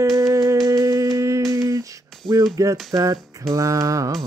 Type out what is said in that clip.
We'll get that clown.